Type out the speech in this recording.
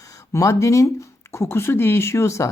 Maddenin kokusu değişiyorsa.